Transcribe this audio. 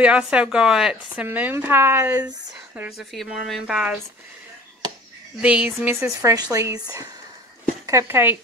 We also got some moon pies. There's a few more moon pies. These Mrs. Freshley's cupcakes.